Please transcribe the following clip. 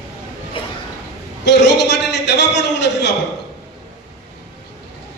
કોઈ રોગ માટેની દવા પણ હું નથી વાપરતો.